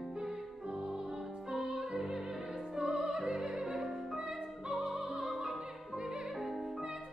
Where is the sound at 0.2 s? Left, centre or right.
Right.